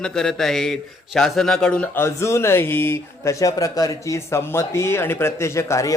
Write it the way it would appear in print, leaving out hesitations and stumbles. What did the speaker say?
करत आहेत. शासनाकडून अजूनही तशा प्रकारची संमती आणि प्रत्यक्ष कार्य.